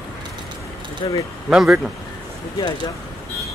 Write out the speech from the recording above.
Aisha wait. Ma'am wait ना। देखिए आयशा।